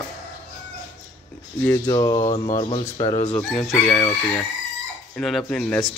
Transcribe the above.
ये जो normal sparrows होती हैं, चिड़ियाएँ होती हैं, इन्होंने अपनी नेस्ट।